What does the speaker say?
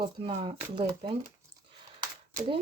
На липень.